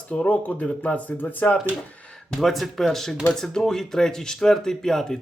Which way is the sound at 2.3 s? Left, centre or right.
Centre.